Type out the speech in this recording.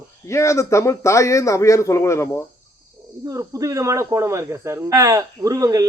ஏன் அந்த தமிழ் தாயே இந்த ஔவையார்னு சொல்லக்கூடாது நம்ம? இது ஒரு புதுவிதமான கோணமா இருக்கா சார்? உருவங்கள்.